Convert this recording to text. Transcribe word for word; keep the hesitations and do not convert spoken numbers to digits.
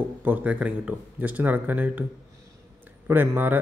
പുറത്തേക്ക് ഇറങ്ങി കേട്ടോ, ജസ്റ്റ് നടക്കാനായിട്ട്. ഇവിടെ എം ആർ.